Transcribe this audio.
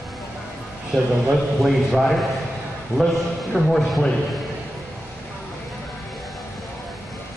Show the lope, please, rider. Lope your horse, please.